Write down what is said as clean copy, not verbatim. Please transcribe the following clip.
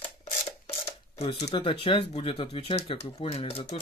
То есть вот эта часть будет отвечать, как вы поняли, за то,